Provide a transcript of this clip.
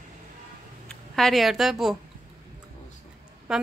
Her yerde bu.